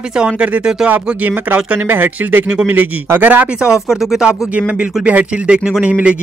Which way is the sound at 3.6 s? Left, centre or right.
Centre.